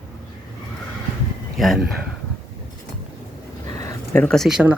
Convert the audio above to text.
Yan. Meron kasi siyang